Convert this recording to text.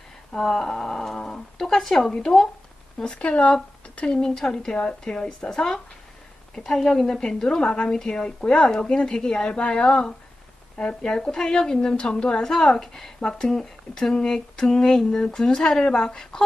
똑같이 여기도 scallop trimming 처리되어 있어서 이렇게 탄력 있는 밴드로 마감이 되어 있고요. 여기는 되게 얇아요. 얇고 탄력 있는 정도라서 막 등에 있는 군살을 막